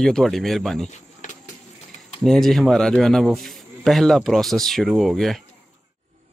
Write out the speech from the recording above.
ये ਤੁਹਾਡੀ मेहरबानी। नहीं जी, हमारा जो है ना वो पहला प्रोसेस शुरू हो गया।